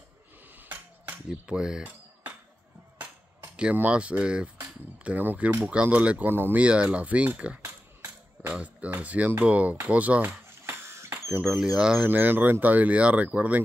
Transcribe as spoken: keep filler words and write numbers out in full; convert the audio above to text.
Y pues, ¿qué más? Eh, tenemos que ir buscando la economía de la finca, haciendo cosas que en realidad generen rentabilidad. Recuerden.